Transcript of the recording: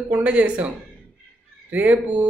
కుండ చేసాం. రేపు.